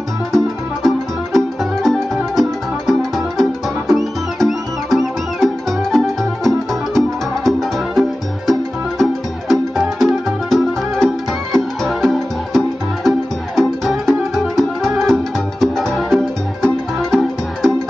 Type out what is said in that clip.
(no speech)